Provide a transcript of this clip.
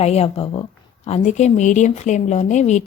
Fry అవ్వవు. అందుకే medium ఫ్లేమ్లోనే వీటి.